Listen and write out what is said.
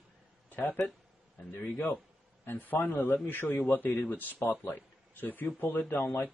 Tap it, and there you go. And finally, let me show you what they did with Spotlight. So if you pull it down like